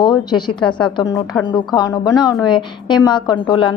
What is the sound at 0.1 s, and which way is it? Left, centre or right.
A woman's voice, centre.